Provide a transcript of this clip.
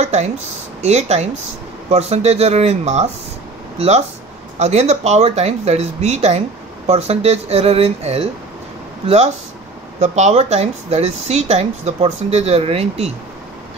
Times A times percentage error in mass plus again the power times, that is B time percentage error in L plus the power times, that is C times the percentage error in T.